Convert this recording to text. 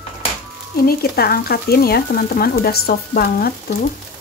Ini kita angkatin ya teman-teman, udah soft banget tuh.